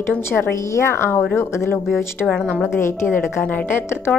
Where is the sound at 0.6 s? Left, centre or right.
Left.